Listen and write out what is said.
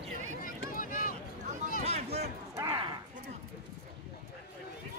Time, Blue.